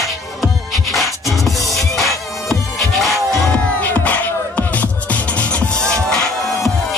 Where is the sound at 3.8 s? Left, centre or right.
Left.